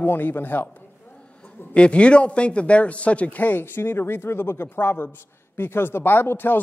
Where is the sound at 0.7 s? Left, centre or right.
Left.